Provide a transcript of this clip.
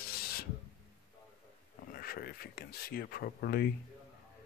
I'm not sure if you can see it properly.